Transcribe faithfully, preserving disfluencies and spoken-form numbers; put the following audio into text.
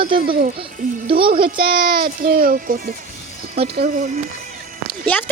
Проти другого. Друге це трикутник. Ой, трикутник. Я в